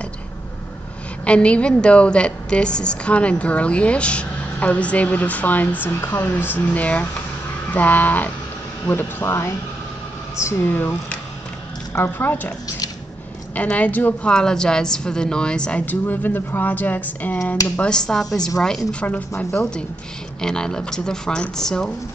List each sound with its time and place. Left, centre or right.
1.2 s a woman's voice: centre; by 9.6 s left
10.6 s speech: left
13.6 s speech: centre
14.3 s a woman's voice: centre
15.8 s speech: left
17.7 s a woman's voice: centre
20.3 s a woman's voice: centre